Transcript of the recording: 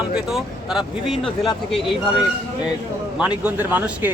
পেত। তারা বিভিন্ন জেলা থেকে এইভাবে মানিকগঞ্জের মানুষকে।